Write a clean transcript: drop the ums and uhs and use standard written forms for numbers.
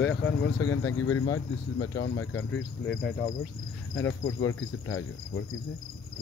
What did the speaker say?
Khan, once again, thank you very much. This is my town, my country. It's late night hours, and of course, work is a pleasure. Work is a